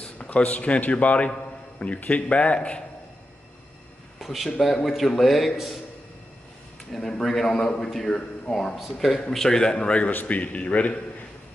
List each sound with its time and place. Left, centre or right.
0.2 s a man's voice: left
4.2 s a sound: centre
4.5 s speech: centre
6.9 s a man's voice: centre; by 11.0 s left